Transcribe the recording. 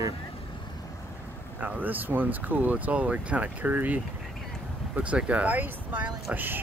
Now this one's cool. It's all like kind of curvy. Looks like a